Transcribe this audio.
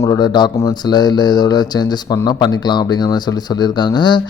உங்களோட டாக்குமெண்ட்ஸில் இல்லை இதோட சேஞ்சஸ் பண்ணால் பண்ணிக்கலாம் அப்படிங்கிற மாதிரி சொல்லியிருக்காங்க.